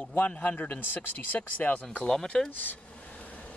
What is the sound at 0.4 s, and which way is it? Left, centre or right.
Speech, left.